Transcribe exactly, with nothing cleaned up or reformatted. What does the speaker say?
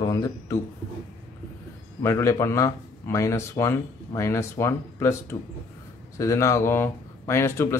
வந்து two multiply பண்ணால் minus one minus one plus two. So இது என்ன ஆகும்? Minus two plus.